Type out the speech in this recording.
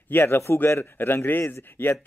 या रफूगर रंगरेज या।